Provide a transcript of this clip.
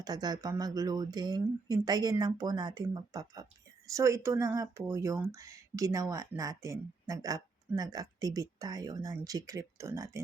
Tagal pa mag-loading. Hintayin lang po natin mag-pop up yan. So, ito na nga po yung ginawa natin. Nag-activate tayo ng GCrypto natin.